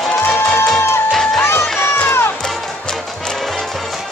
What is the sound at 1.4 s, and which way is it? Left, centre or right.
Run, left.